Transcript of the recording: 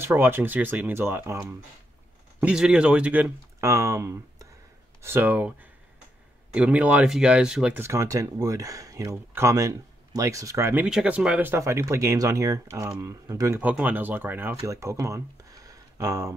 For watching. Seriously, it means a lot. These videos always do good. So it would mean a lot if you guys who like this content would, you know, comment, like, subscribe. Maybe check out some of my other stuff. I do play games on here. I'm doing a Pokemon Nuzlocke right now if you like Pokemon.